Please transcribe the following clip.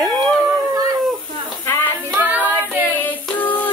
Happy birthday to.